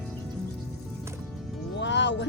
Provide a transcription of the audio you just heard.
Wow!